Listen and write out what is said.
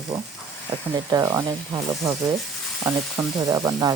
এখন এটা অনেক ভালোভাবে অনেকক্ষণ ধরে আবার।